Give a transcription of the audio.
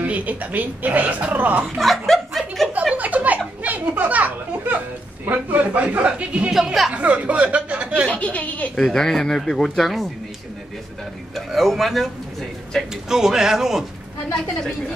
Eh, tak maintain tak extra. Ni buka, buka cepat. Ni buka. Bantuan, bantuan. Cuba buka. Gigit, gigit, gigit. Eh, jangan yang dia goncang tu. Dia sudah design. Oh, mana? Check. Tu, ni tu. Anak kita nak biji.